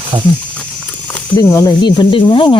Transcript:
ครับ ดึงเอาเลย ดินเพิ่นดึงง่าย